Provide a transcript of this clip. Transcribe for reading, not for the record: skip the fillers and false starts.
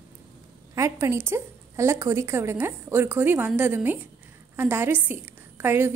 Add பண்ணிவிட்டு நல்லா கொதிக்க விடுங்க. ஒரு கொதி வந்ததுமே அந்த அரிசி கழுவி.